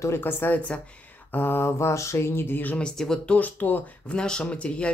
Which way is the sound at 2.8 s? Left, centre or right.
Centre.